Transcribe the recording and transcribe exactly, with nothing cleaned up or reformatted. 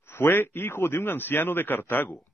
Fue hijo de un anciano de Cartago.